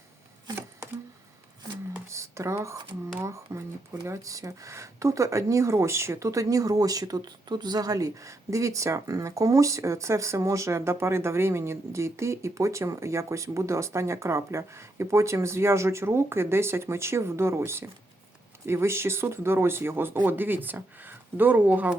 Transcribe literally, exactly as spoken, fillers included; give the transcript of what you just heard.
Страх, маг, маніпуляція. Тут одні гроші, тут одні гроші, тут, тут взагалі. Дивіться, м, комусь е, це все може до поры до времени дійти, і потім якось буде остання крапля. І потім зв'яжуть руки, десять мечів в дорозі. І вищий суд в дорозі його. О, дивіться, дорога.